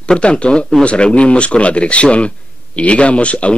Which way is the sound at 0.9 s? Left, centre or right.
Left.